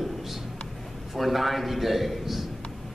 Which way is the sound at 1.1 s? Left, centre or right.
Centre.